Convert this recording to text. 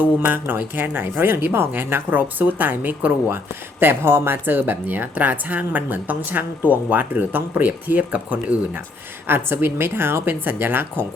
มากน้อยแค่ไหน เพราะอย่างที่บอกไงนักรบสู้ตายไม่กลัว แต่พอมาเจอแบบนี้ตราชั่งมันเหมือนต้องชั่งตวงวัดหรือต้องเปรียบเทียบกับคนอื่นอ่ะ อัศวินไม้เท้าเป็นสัญลักษณ์ของ